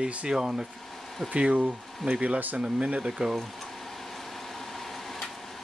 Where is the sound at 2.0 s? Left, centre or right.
Right.